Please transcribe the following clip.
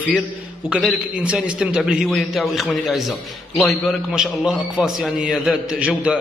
وكذلك الإنسان يستمتع بالهوايه نتاعو. اخواني الأعزاء، الله يبارك ما شاء الله، اقفاص يعني ذات جوده.